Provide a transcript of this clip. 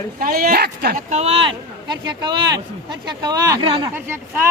40, 51, 451, 451, 460.